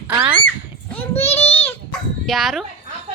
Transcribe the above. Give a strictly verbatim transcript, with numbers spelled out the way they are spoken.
ಆ ಯಾರು?